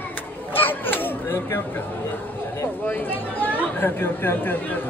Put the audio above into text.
かわいい。